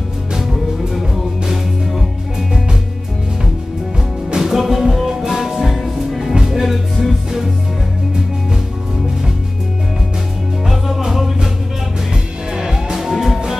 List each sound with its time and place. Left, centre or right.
0.3 s music: centre
4.3 s music: centre
11.0 s music: centre
12.5 s music: centre